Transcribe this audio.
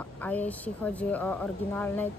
A jeśli chodzi o oryginalny,